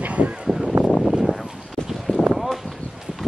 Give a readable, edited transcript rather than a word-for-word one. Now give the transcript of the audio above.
Vamos.